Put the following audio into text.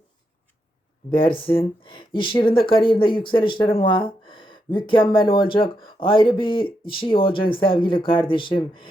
Versin. İş yerinde, kariyerinde yükselişlerin var. Mükemmel olacak. Ayrı bir şey olacak sevgili kardeşim.